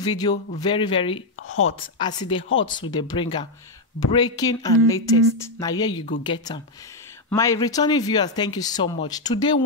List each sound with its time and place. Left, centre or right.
0.0 s speech: centre
1.5 s a woman's voice: left
2.0 s speech: centre